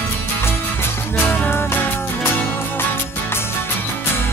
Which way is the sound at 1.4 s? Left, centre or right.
Left.